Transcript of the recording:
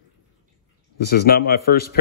This is not my first pair.